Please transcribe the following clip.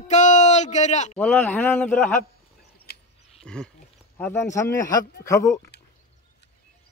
كل قرع. والله نحن نذرع حب، هذا نسميه حب كبور.